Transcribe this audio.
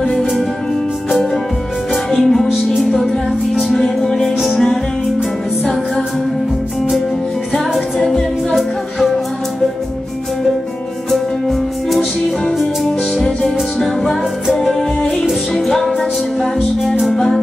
I musi potrafić mnie unieść na ręku wysoko. Kto chce, bym go kochała, musi umieć siedzieć na ławce i przyglądać się bacznie robakom.